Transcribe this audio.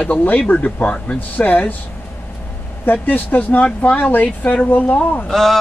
The Labor Department says that this does not violate federal laws.